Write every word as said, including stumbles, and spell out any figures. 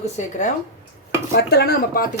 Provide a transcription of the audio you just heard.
சேர்க்குறேன். பத்தலைன்னா நம்ம பார்த்து.